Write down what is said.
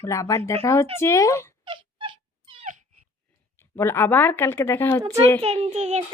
বলে আবার দেখা হচ্ছে। বল আবার কালকে দেখা হচ্ছে।